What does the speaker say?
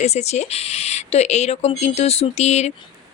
এসেছে। তো এইরকম কিন্তু সুতির।